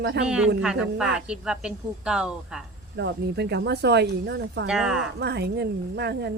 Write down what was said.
มาทำบุญ แม่นค่ะ เพิ่น น้องฟ้าคิดว่าเป็นผู้เก่าค่ะ รอบนี้เพิ่นก็มาซอยอีกเนาะน้องฟ้า จ้า เนาะมาให้เงินมาเฮือน